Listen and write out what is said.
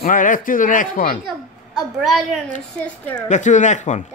All right, let's do the next one. A brother and a sister. Let's do the next one.